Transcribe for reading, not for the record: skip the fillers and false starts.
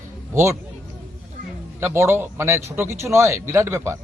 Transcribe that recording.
Vote এটা বড়, মানে ছোট কিছু নয়, বিরাট ব্যাপার।